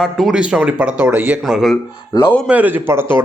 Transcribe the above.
Tourist family படத்தோட இயக்குநர்கள் love marriage படத்தோட.